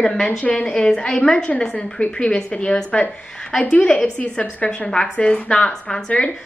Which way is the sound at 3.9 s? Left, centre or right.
Centre.